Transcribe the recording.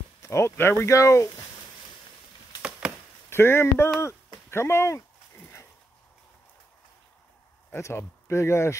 Oh, there we go. Timber. Come on. That's a big ass